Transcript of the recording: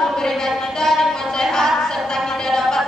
Memberikan kita nikmat sehat serta kita dapat.